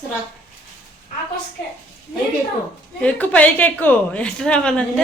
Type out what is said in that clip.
ఎక్కు, పైకి ఎక్కు. ఎట్లా రావాలంటే.